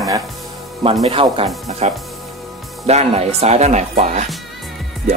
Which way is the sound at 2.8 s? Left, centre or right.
Right.